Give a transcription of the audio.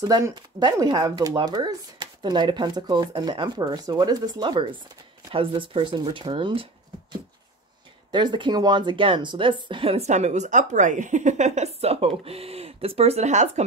So then we have the Lovers, the Knight of Pentacles, and the Emperor. So what is this Lovers? Has this person returned? There's the King of Wands again. So this time it was upright. So this person has come